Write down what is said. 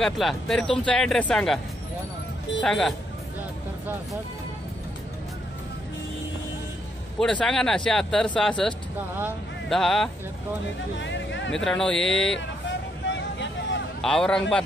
घातला तरी तुमचा ॲड्रेस सांगा. सांगा. 7666. पुढे सांगा ना. 7666. 10. 10. 51 21. मित्रांनो, हे औरंगाबाद.